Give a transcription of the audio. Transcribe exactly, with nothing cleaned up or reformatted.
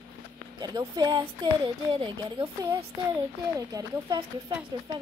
Gotta go fast, da da da da. Gotta go fast, da da da da. Gotta go faster, faster, faster.